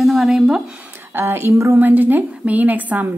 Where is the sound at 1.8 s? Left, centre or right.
Right.